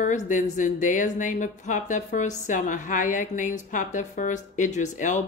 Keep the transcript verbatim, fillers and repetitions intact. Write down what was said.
Then Zendaya's name popped up first. Salma Hayek names popped up first. Idris Elba.